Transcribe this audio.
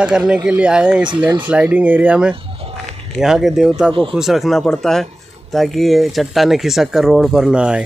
करने के लिए आए हैं इस लैंडस्लाइडिंग एरिया में। यहाँ के देवता को खुश रखना पड़ता है ताकि ये चट्टाने खिसक कर रोड पर ना आए।